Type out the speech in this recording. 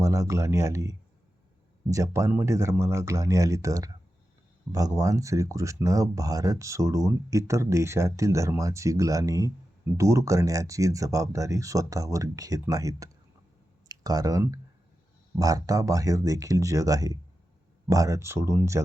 धर्माला ग्लानी आली, जपानमध्ये धर्माला ग्लानी आली तर भगवान श्रीकृष्ण भारत सोडून इतर देशातील धर्माची ग्लानी दूर करण्याची जबाबदारी स्वतःवर घेत नाहीत. कारण भारताबाहेर देखील जग आहे. भारत सोडून.